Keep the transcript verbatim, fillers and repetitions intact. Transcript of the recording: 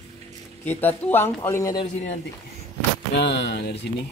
Kita tuang olinya dari sini nanti. Nah, dari sini.